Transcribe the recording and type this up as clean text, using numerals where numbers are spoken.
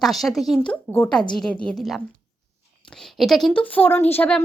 তার সাথে কিন্তু গোটা জিরে দিয়ে দিলাম। এটা কিন্তু ফোড়ন হিসাবে।